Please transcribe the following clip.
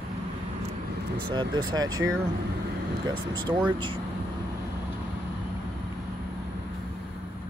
Inside this hatch here, we've got some storage.